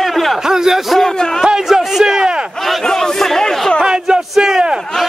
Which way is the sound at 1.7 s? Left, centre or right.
Centre.